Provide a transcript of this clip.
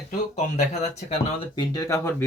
একটু কম দেখা যাচ্ছে, কারণ আমাদের প্রিন্টের কাপড়।